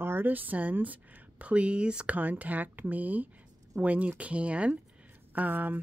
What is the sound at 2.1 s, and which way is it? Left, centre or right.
Speech, right.